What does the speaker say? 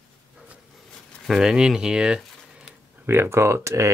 And then in here we have got a